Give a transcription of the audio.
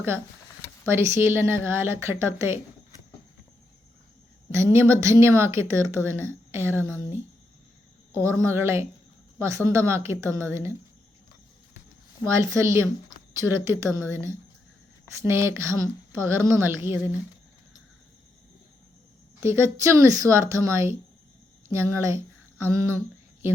പരിശീലന കാലഘട്ടത്തെ ധന്യധന്യമാക്കി തീർത്തതിന് ഏറെ നന്ദി. ഓർമ്മകളെ വസന്തമാക്കി തന്നതിന്, വാത്സല്യം ചുരത്തി തന്നതിന്, സ്നേഹം പകർന്നു നൽകിയതിന്, തികച്ചും നിസ്വാർത്ഥമായി ഞങ്ങളെ അന്നും.